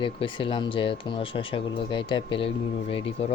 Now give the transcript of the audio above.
কইছিলাম যে তোমরা শসাগুলো গাইটা প্লেটগুলো রেডি করো।